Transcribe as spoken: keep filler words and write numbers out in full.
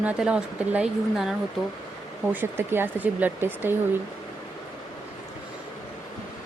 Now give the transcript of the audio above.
त्याला हॉस्पिटललाही घेऊन जाणार होतो. होऊ शकतं की आज त्याची ब्लड टेस्टही होईल.